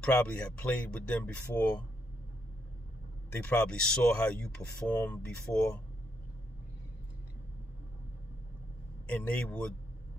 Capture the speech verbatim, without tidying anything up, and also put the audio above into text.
Probably have played with them before. They probably saw how you performed before. And they would